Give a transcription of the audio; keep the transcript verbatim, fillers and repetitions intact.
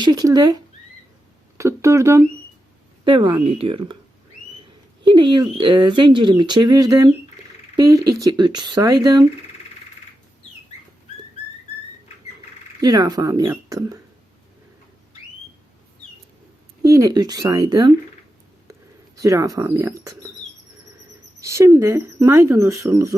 Şekilde tutturdum. Devam ediyorum. Yine e, zincirimi çevirdim. bir, iki, üç saydım. Zürafamı yaptım. Yine üç saydım. Zürafamı yaptım. Şimdi maydanozumuzu